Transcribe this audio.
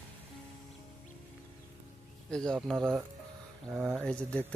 এই যে আপনারা এই যে দেখতে।